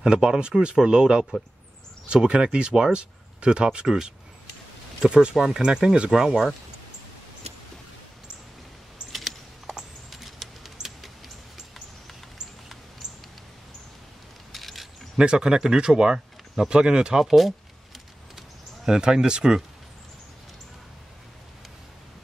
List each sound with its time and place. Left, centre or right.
0.0 s speech: centre
2.2 s speech: centre
9.1 s typing: centre
9.8 s a sound: centre
14.5 s keys jangling: centre
15.1 s speech: centre
18.9 s speech: centre